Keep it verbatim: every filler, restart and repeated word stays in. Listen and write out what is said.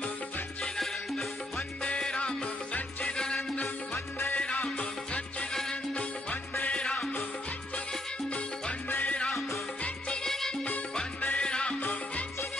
Sachidanandam Vande Ramam Sachidanandam Vande Ramam Sachidanandam Vande Ramam Vande Ramam Vande Ramam.